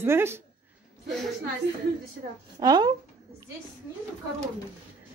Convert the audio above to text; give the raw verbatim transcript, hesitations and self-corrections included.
Знаешь? Слышишь, Настя, иди сюда. Ау? Здесь снизу коровник.